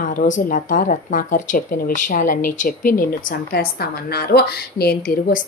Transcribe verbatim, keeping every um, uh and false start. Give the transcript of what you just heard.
ఆ రోజు లతా రత్నాకర్ చెప్పిన విషయాలన్నీ చెప్పి నిన్ను చంపేస్తామన్నారు. నేను తిరిగి వస్తే.